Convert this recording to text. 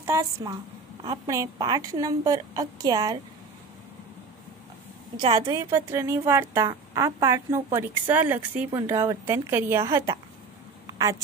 તાસમાં આપણે પાઠ નંબર 11, જાદુઈ પત્રની વાર્તા, આ પાઠનું પરીક્ષાલક્ષી પુનરાવર્તન કર્યા હતા. આજે.